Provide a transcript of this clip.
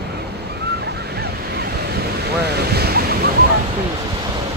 Rams, NYC.